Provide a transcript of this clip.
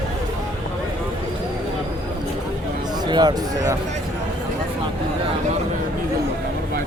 সিরাট সিরা।